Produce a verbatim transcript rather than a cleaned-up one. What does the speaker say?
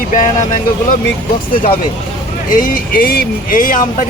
Banana ম্যাঙ্গোগুলো meet বক্সে যাবে। এই এই এই আমটাকে।